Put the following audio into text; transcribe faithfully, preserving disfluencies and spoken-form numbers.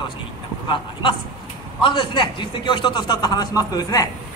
しに行ったことがあります。あとですね、実績を一つ二つ話しますとですね。